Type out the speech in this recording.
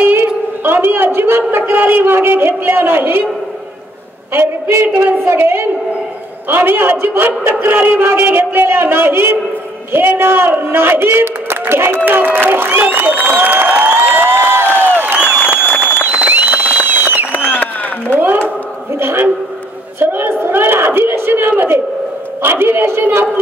आम्ही अजिबात तक्रारी मागे घेतल्या नाही. I repeat once again, आम्ही अजिबात तक्रारी मागे घेतलेल्या नाहीत, घेणार नाहीत, घ्यायचा प्रश्नच येत नाही. मग विधान सरळ सरळ अधिवेशनामध्ये, अधिवेशनात.